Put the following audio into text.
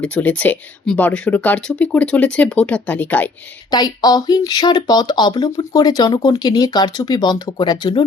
চলেছে, বড়সড় কারচুপি করে চলেছে ভোটার তালিকায়। তাই অহিংসার পথ অবলম্বন করে জনগণকে নিয়ে কারচুপি বন্ধ করার জন্য।